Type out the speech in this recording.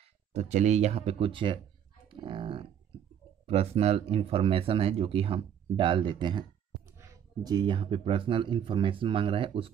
तो चलिए यहाँ पे कुछ पर्सनल इंफॉर्मेशन है जो कि हम डाल देते हैं। जी यहाँ पे पर्सनल इंफॉर्मेशन मांग रहा है, उसको।